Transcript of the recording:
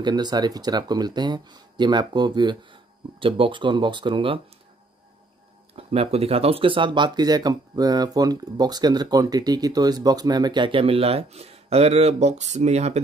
के अंदर सारे फीचर आपको मिलते हैं। ये मैं आपको जब बॉक्स को अनबॉक्स करूंगा मैं आपको दिखाता हूँ। उसके साथ बात की जाए फ़ोन बॉक्स के अंदर क्वांटिटी की, तो इस बॉक्स में हमें क्या क्या मिल रहा है। अगर बॉक्स में यहाँ पे।